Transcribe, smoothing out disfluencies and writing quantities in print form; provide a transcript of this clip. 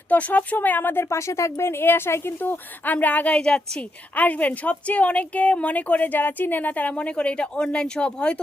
তো সব সময় আমাদের পাশে থাকবেন, এই আশায় কিন্তু আমরা আগায় যাচ্ছি। আসবেন। সবচেয়ে অনেকে মনে করে, যারা চিনে না তারা মনে করে এটা অনলাইন শপ হয়তো।